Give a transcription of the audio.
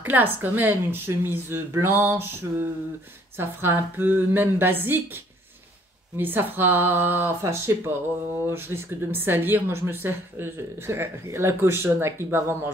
Classe quand même, une chemise blanche, ça fera un peu même basique. Mais ça fera, enfin je sais pas, oh, je risque de me salir. Moi je me sers, la cochonne qui va vraiment.